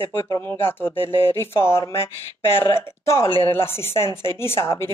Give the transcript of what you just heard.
Poi promulgato delle riforme per togliere l'assistenza ai disabili.